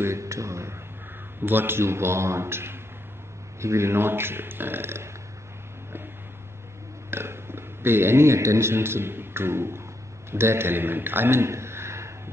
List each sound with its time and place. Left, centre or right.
0.0 s speech: right
1.4 s speech: right
7.1 s a man's voice: right